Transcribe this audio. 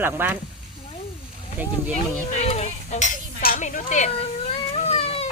หลังบ้าน ใจเย็นๆ มึงนะ 3 เมนูเตะ